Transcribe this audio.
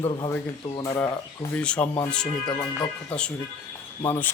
সুন্দরভাবে কিন্তু ওনারা খুবই সম্মান সহিত এবং দক্ষতার সহিত মানুষ।